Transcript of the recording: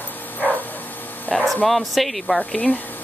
That's Mom Sadie barking.